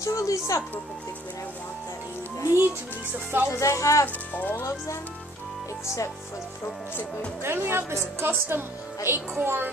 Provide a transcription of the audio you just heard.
To release that purple Pikmin, I want that really bad. Need to release a Because I have all of them except for the purple Pikmin. Then we have this custom acorn.